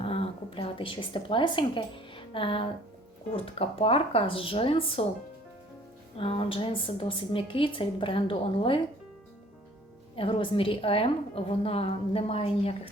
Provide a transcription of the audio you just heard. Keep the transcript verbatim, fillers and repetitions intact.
Купляти щось теплесеньке. Куртка парка з джинсу. Джинси досить м'який, це від бренду Only. В розмірі М. Вона не має ніяких.